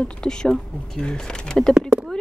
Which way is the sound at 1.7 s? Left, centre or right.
Centre.